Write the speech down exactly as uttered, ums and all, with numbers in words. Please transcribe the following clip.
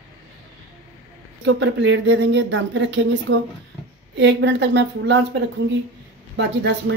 इसके ऊपर प्लेट दे देंगे, दम पे रखेंगे इसको। एक मिनट तक मैं फुल आंच पे रखूँगी, बाकी दस मिनट।